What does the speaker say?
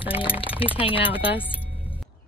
So yeah, he's hanging out with us.